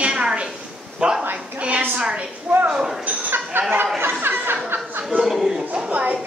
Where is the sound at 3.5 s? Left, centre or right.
Right.